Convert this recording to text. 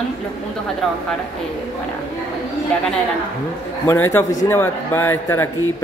Los puntos a trabajar para de acá en adelante. Bueno, esta oficina va a estar aquí.